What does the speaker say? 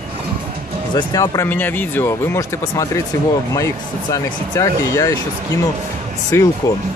Заснял про меня видео. Вы можете посмотреть его в моих социальных сетях, и я еще скину ссылку.